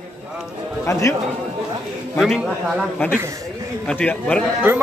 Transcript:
Mandi yuk. Mandi. Mandi. Mandi ya, bareng.